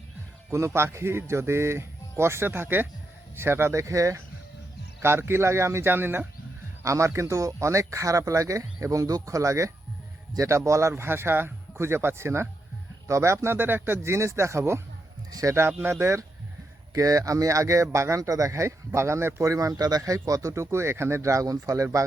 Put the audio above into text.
কোনো পাখি যদি কষ্টে থাকে সেটা দেখে কার কী লাগে আমি জানি না, আমার কিন্তু অনেক খারাপ লাগে এবং দুঃখ লাগে, যেটা বলার ভাষা খুঁজে পাচ্ছি না। তবে আপনাদের একটা জিনিস দেখাবো, সেটা আপনাদেরকে আমি আগে বাগানটা দেখাই, বাগানের পরিমাণটা দেখাই কতটুকু এখানে ড্রাগন ফলের বাগান।